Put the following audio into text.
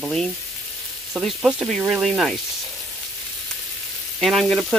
So they're supposed to be really nice. And I'm going to put